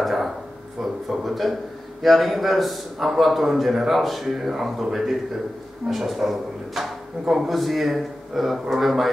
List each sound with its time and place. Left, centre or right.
0.0 s a sound: centre
1.0 s speech: centre
5.9 s speech: centre